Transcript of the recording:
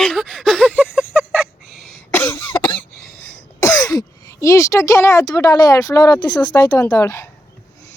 ಇಷ್ಟಕ್ಕೇನೆ ಹತ್ಬಿಟ್ಟಳೆ, ಎರಡು ಫ್ಲೋರ್ ಹತ್ತಿ ಸುಸ್ತಾಯ್ತು ಅಂತವಳೆ.